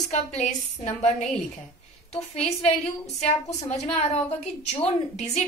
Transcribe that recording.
उसका place number नहीं लिखा है। तो फेस वैल्यू से आपको समझ में आ रहा होगा कि जो डिजिट।